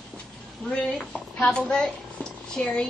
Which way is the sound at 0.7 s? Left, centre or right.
Centre.